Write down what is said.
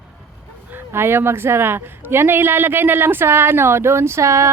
Ayaw magsara. Yan na ilalagay na lang sa ano, doon sa.